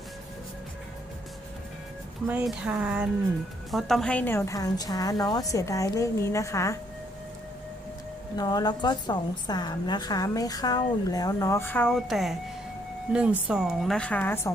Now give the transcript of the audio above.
ไม่ทัน เพราะต้องให้แนวทางช้าเนาะเสียดายเลขนี้นะคะ เนาะแล้วก็23นะคะ ไม่เข้าอยู่แล้วเนาะเข้าแต่12นะคะ